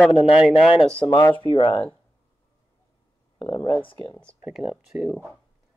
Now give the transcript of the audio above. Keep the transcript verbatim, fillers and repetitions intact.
eleven to ninety-nine of Samaje Perine for them Redskins, picking up two.